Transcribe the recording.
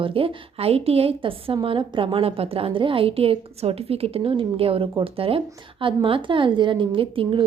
ಅವ್ರಿಗೆ ITI ತತ್ಸಮಾನ ಪ್ರಮಾಣ ಪತ್ರ, ಅಂದರೆ ITI ಸರ್ಟಿಫಿಕೇಟನ್ನು ನಿಮಗೆ ಅವರು ಕೊಡ್ತಾರೆ. ಅದು ಮಾತ್ರ ಅಲ್ದಿರ ನಿಮಗೆ ತಿಂಗಳು.